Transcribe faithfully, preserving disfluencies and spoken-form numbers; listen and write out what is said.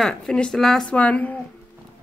Right, finish the last one.